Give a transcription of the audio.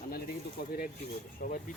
আর নাহলে এটা কিন্তু কপিরাইট দিব সবাই।